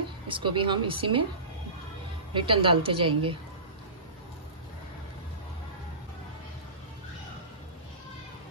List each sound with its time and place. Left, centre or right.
0.3 s a woman's voice: centre
2.3 s a woman's voice: centre